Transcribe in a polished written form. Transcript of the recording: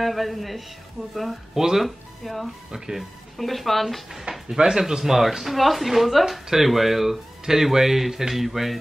Weiß ich nicht. Hose. Hose? Ja. Okay. Ich bin gespannt. Ich weiß nicht, ob du das magst. Wo hast du die Hose? Teddy Whale. Teddy Way, Teddy Way.